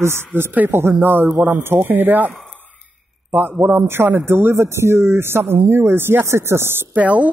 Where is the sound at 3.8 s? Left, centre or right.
Right.